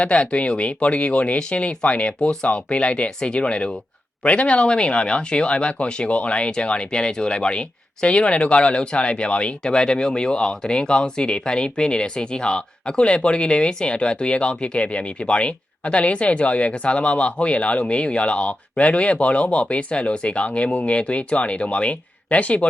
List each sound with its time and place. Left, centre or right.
0.0 s speech: left